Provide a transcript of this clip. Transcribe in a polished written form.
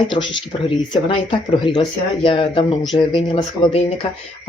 Трошечки прогріється. Вона і так прогрілася, я давно вже вийняла з холодильника.